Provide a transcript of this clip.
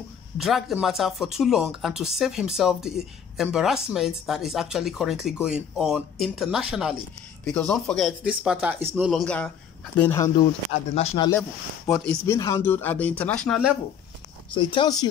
drag the matter for too long and to save himself the embarrassment that is actually currently going on internationally. Because don't forget, this matter is no longer being handled at the national level, but it's being handled at the international level. So it tells you.